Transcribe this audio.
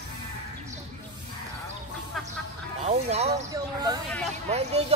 Đậu nhậu. Mới.